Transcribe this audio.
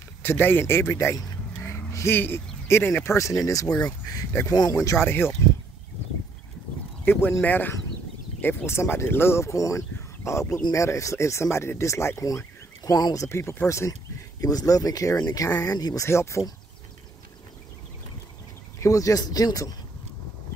Today and every day. It ain't a person in this world that Quan wouldn't try to help. It wouldn't matter if it was somebody that loved Quan, or it wouldn't matter if somebody that disliked Quan. Quan was a people person. He was loving, caring, and kind. He was helpful. He was just gentle.